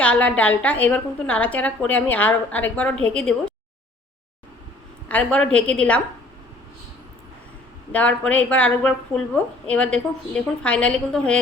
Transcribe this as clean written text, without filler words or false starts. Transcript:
চাল আর ডালটা। এবার কিন্তু নাড়াচাড়া করে আমি আরেকবারও ঢেকে দেবো। আরেকবারও ঢেকে দিলাম। দেওয়ার পরে এবার আরেকবার খুলবো। এবার দেখুন ফাইনালি কিন্তু হয়ে।